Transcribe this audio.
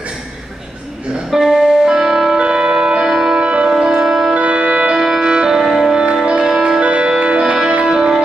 Yeah.